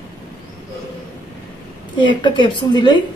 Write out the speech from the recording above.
এই একটা ক্যাপসুল দিলেই।